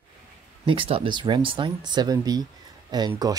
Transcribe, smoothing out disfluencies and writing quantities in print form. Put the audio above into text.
Next up is Ramstein 7B, and gosh,